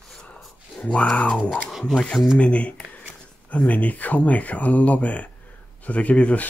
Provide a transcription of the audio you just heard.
Wow, like a mini comic. I love it. So they give you the